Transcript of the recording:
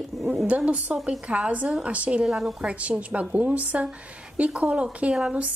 Dando sopa em casa, achei ele lá no quartinho de bagunça e coloquei lá no